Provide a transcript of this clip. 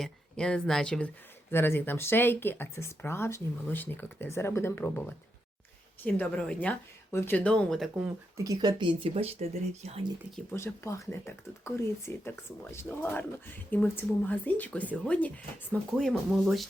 Я не знаю, чи ви зараз їх там шейки, а це справжній молочний коктейль. Зараз будемо пробувати. Всім доброго дня! Ми в чудовому такій хатинці, бачите, дерев'яні такі, боже, пахне так тут кориці, так смачно, гарно. І ми в цьому магазинчику сьогодні смакуємо молочний.